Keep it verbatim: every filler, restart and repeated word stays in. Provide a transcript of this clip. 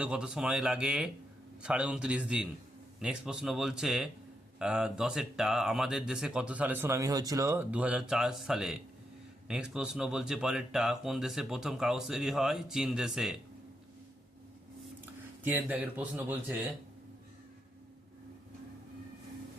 কত সময় লাগে? সাড়ে উনত্রিশ দিন। নেক্সট প্রশ্ন বলছে দশেরটা, আমাদের দেশে কত সালে সুনামি হয়েছিল? দু হাজার চার সালে। নেক্সট প্রশ্ন বলছে পরেরটা, কোন দেশে প্রথম কাগজ তৈরি হয়? চীন দেশে। তিনের দাগের প্রশ্ন বলছে।